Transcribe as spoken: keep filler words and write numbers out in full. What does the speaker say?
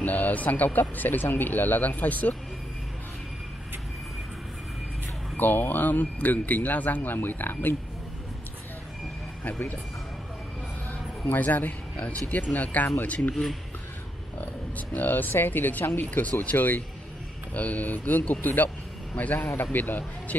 Xăng cao cấp sẽ được trang bị là la răng phay xước, có đường kính la răng là mười tám inch hybrid. Ngoài ra đây, chi tiết cam ở trên gương. Xe thì được trang bị cửa sổ trời, gương cụp tự động. Ngoài ra đặc biệt là trên